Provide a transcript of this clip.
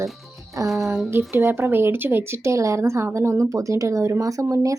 Gift paper മേടിച്ച് വെച്ചിട്ടേ ഇല്ലായിരുന്നു, സാധനം ഒന്നും പൊതിഞ്ഞിട്ടില്ല. ഒരു മാസം മുന്നേ.